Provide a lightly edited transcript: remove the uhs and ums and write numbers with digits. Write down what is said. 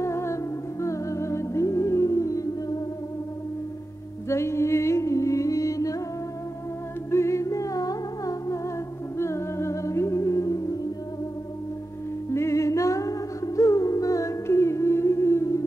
فدينا، زينينا بنعمة بارينا لنخدمك.